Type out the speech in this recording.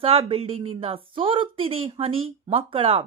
ಬಿಲ್ಡಿಂಗ್ನಿಂದ ಸೋರುತ್ತಿದೆ ಹನಿ, ಮಕ್ಕಳ.